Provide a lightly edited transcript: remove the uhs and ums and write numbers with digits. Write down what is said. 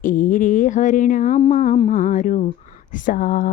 એ રે હરણામાં મારો.